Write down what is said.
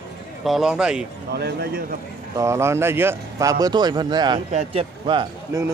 ต่อรองได้อีก ต่อแรงได้เยอะครับ ต่อรองได้เยอะ ฝากเบอร์โทรให้เพิ่นได้อ่ะ 087 ว่า 1